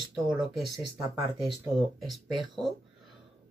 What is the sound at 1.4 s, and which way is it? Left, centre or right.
Speech, centre.